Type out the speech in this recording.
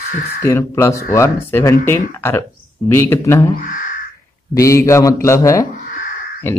16 plus 1 17, और b कितना है, b का मतलब है।